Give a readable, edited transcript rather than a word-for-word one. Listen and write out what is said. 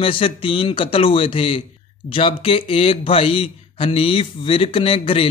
में से 3 कत्ल हुए थे, जबकि एक भाई हनीफ विर्क ने घरेलू।